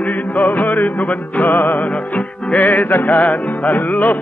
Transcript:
Abrí tu ventana, que ya cantan los.